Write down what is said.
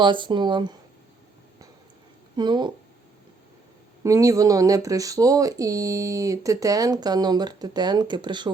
Клацнула. Ну, мені воно не прийшло, і ТТН, номер ТТН прийшов.